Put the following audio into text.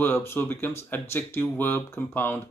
Verb, so it becomes adjective verb compound.